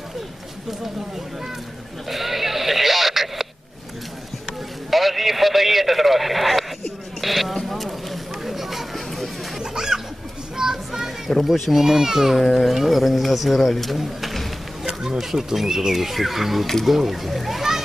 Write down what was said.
Як? Може, її подоїти трохи. Робочий момент організації ралі, так? Ну а що там зробиш, що там не туди?